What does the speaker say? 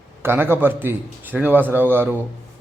కనకపర్తి శ్రీనివాసరావు గారు.